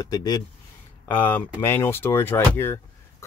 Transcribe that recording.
They did. Manual storage right here.